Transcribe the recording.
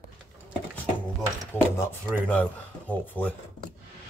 So we'll go pulling that through now, hopefully.